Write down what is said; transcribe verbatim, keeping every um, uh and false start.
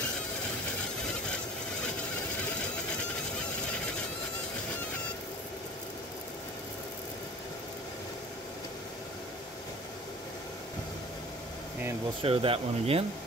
And we'll show that one again.